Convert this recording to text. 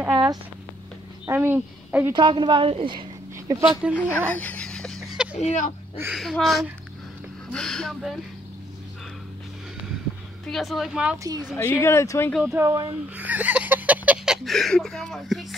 Ass. I mean, if you're talking about it, you're fucked in the ass. You know, this is the pond. I'm gonna jump in. If you guys like Maltese and Are you gonna twinkle toe in? Fuck, I'm gonna kick.